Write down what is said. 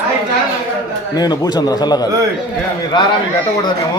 నేను భూచంద్ర చల్లగాలి. రారా, మీకు పెట్టకూడదు మేము.